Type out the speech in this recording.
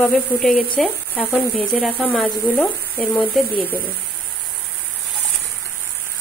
ফুটে গেছে। এখন ভেজে রাখা মাছগুলো এর মধ্যে দিয়ে দেব।